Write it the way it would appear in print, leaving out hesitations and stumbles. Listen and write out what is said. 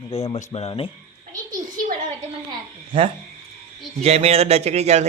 કઈ મસ્ત બનાવે નહીં? પણ એ તીખી બનાવે તે મને. હે, જયમીને તો ડચકડી ચાલુ.